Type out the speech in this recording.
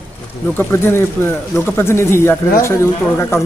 लोकप्रतिनिधी याकडे लक्ष देऊन तोडगा काढून.